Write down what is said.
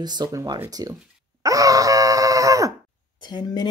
Use soap and water too. 10 minutes.